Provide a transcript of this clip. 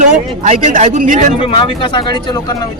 ऐकेल, ऐकून घेईल. तुम्ही महाविकास आघाडीच्या लोकांना.